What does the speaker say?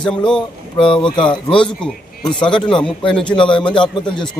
దేశంలో ఒక రోజుకు సగటున 30 నుంచి 40 మంది ఆత్మహత్యలు చేసుకుంటారు.